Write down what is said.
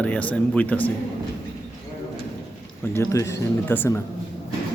দাঁড়িয়ে আছে, আমি বইতাছি, যেহেতু সে নিতেছে না।